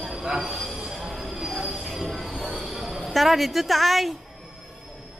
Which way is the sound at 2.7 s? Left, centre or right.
Centre.